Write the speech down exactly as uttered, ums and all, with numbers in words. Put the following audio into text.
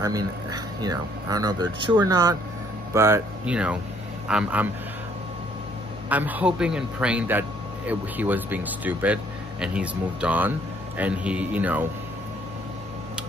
I mean, you know, I don't know if they're true or not, but, you know, I'm, I'm, I'm hoping and praying that it, he was being stupid and he's moved on and he, you know,